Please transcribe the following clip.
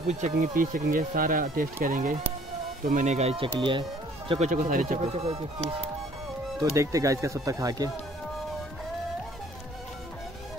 कुछ चखेंगे, पीस चखेंगे, सारा टेस्ट करेंगे। तो मैंने गाइस चख लिया है, चको चको सारे चको। तो देखते गाइस कैसा होता खा के।